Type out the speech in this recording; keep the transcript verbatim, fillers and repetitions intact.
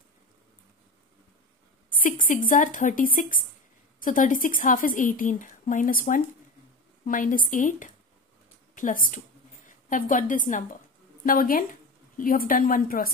six six are thirty-six. So thirty-six half is eighteen, minus one, minus eight, plus two. I've got this number. Now again, you have done one process.